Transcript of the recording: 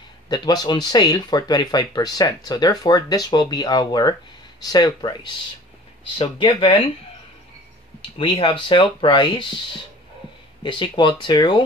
That was on sale for 25%. So therefore, this will be our sale price. So given we have sale price is equal to